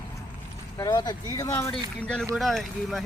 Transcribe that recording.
తర్వాత జీడి మామిడి గింజలు కూడా ఈ.